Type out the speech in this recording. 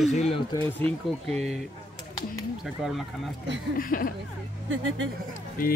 Decirle a ustedes cinco que se acabaron las canastas. Y